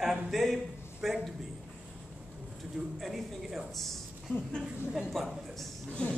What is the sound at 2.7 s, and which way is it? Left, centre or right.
Speech, centre.